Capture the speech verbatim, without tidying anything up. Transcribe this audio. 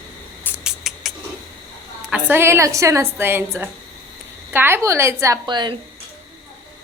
असं हे लक्षण असतं यांचं. काय बोलायचं आपण?